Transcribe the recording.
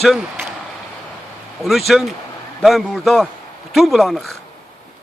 Onun için ben burada bütün bulanık.